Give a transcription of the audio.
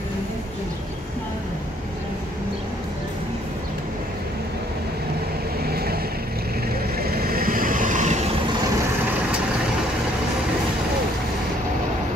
(no speech)